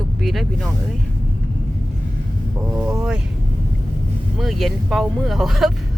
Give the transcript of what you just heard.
ทุกปีเลยพี่น้องเอ้ย โอ้ย มือเย็นเป่ามือเอา